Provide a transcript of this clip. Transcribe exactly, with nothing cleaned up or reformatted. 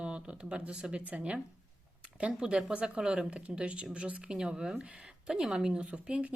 to, to bardzo sobie cenię. Ten puder poza kolorem takim dość brzoskwiniowym, to nie ma minusów. Pięknie.